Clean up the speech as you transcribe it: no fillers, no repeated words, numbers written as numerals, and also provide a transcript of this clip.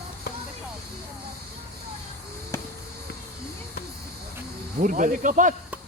Vur be. Hadi kapat.